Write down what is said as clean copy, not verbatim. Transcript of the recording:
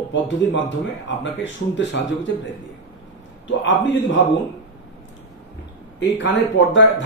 পদ্ধতির মাধ্যমে আপনাকে শুনতে সাহায্য করছে ব্রেন দিয়ে। তো আপনি যদি ভাবুন এই কানের পর্দায়।